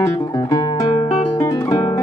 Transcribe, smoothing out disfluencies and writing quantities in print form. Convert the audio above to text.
(no speech)